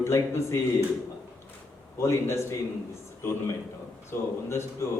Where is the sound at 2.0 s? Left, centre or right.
Left.